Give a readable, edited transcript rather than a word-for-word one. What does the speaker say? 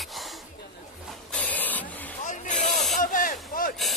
Pojď, Miro, záver, pojď!